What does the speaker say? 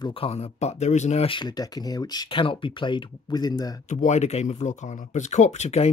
Lorcana, but there is an Ursula deck in here which cannot be played within the wider game of Lorcana. But it's a cooperative game.